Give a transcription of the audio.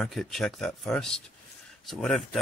Market, check that first. So what I've done.